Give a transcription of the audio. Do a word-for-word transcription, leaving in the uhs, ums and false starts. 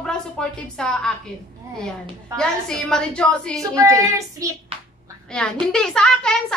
Sobrang supportive sa akin. Ayan. Yan si Marijo, si Super E J. Sweet. Ayan. Hindi sa akin, sa